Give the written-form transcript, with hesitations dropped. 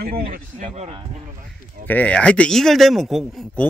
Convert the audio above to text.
그래, 하여튼 이걸 되면.